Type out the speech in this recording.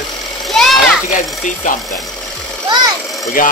Yeah! I want you guys to see something. What? We got